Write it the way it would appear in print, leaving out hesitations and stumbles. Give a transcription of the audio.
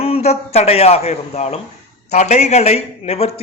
எந்த தடையாக இருந்தாலும் தடைகளை நிவர்த்தி.